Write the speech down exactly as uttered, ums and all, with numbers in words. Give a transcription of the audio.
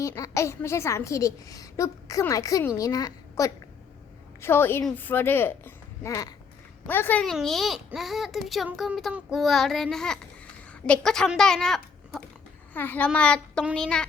นะ เอ้ยไม่ใช่สามขีดดิ รูปเครื่องหมายขึ้นอย่างนี้นะฮะ กด show in folder นะฮะ เมื่อขึ้นอย่างนี้นะฮะท่านผู้ชมก็ไม่ต้องกลัวอะไรนะฮะ เด็กก็ทำได้นะ อ่ะเรามาตรงนี้นะ